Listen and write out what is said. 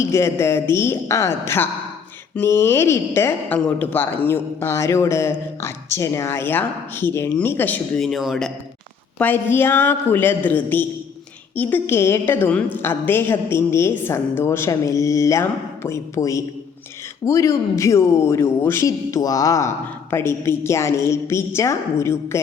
ഗദതി അധ, നേരിട്ട് അങ്ങോട്ട് പറഞ്ഞു. ആരോട്? അച്ഛനായ ഹിരണ്യകശിപുവിനോട്. പര്യാകുലധൃതി, ഇത് കേട്ടതും അദ്ദേഹത്തിന്റെ സന്തോഷമെല്ലാം പോയിപ്പോയി. ഗുരുഭ്യോ രോഷിത്വാ, പഠിപ്പിക്കാൻ ഏൽപ്പിച്ച ഗുരുക്കൾ.